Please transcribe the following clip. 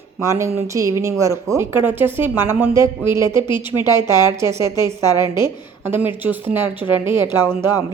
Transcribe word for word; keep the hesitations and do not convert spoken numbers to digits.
Morning నుంచి evening వరకు. ఇక్కడ వచ్చేసి మన ముందే వీళ్ళైతే పీచు మిఠాయి తయారు చేసి అయితే ఇస్తారండి. అదే మీరు చూస్తున్నారు చూడండి ఎట్లా ఉందో.